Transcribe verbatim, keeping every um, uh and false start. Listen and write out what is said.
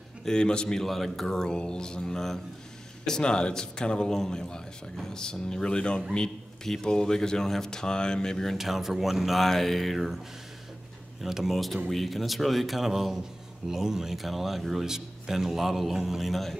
You must meet a lot of girls, and uh, it's not. It's kind of a lonely life, I guess, and you really don't meet people because you don't have time. Maybe you're in town for one night or, you know, at the most a week, and it's really kind of a lonely kind of life. You really spend a lot of lonely nights.